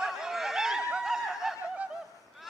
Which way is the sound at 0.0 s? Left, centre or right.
Centre.